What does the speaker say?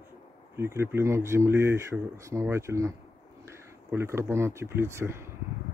Прикреплено к земле еще основательно. Поликарбонат теплицы.